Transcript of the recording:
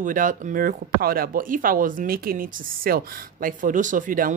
Without a miracle powder. But if I was making it to sell, like for those of you that